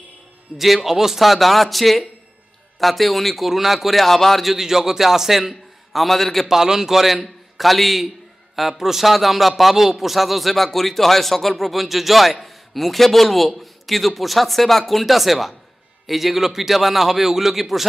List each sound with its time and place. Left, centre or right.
0.5 s a man's voice: centre
1.2 s a man's voice: centre
4.6 s a man's voice: centre
6.4 s a man's voice: centre
7.5 s a man's voice: centre
8.5 s a man's voice: centre